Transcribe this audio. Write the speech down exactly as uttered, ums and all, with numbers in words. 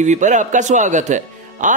TV पर आपका स्वागत है। आज।